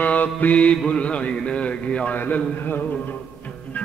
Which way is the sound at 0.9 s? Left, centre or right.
Left.